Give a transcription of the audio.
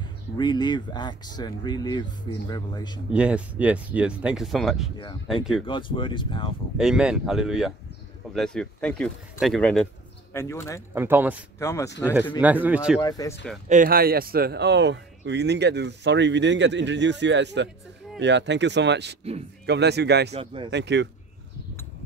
Relive Acts and relive in Revelation. Yes. Thank you so much. Yeah. Thank you. God's word is powerful. Amen. Hallelujah. God bless you. Thank you. Thank you, Brandon. And your name? I'm Thomas. Thomas, nice to meet you. My wife, Esther. Hey, hi, Esther. Oh, we didn't get to, sorry, we didn't get to introduce you, Esther. It's okay. Yeah, thank you so much. God bless you guys. God bless. Thank you.